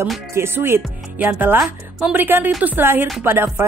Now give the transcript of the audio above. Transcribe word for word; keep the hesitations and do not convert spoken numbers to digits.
Jesuit yang telah memberikan ritus terakhir kepada.